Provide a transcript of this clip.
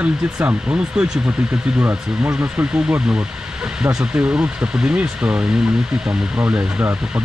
Летит сам, он устойчив в этой конфигурации, можно сколько угодно. Вот, Даша, ты руки-то подними, что не ты там управляешь, да, а то.